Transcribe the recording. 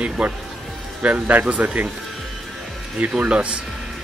But well, that was the thing he told us.